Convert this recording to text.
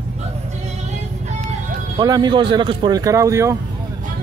Hola amigos de Locos por el Car Audio.